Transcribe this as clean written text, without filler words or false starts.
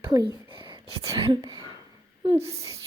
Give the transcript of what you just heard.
Please. Lütfen.